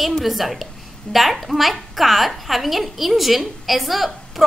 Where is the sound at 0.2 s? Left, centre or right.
Centre.